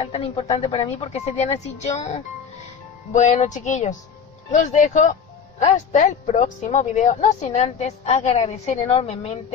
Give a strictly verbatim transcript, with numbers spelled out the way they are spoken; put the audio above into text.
Tan importante para mí porque ese día nací yo. Bueno, chiquillos, los dejo hasta el próximo video. No sin antes agradecer enormemente.